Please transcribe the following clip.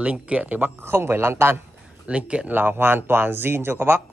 Linh kiện thì bác không phải lăn tăn, linh kiện là hoàn toàn zin cho các bác.